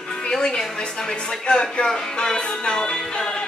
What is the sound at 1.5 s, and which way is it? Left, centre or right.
Speech, left.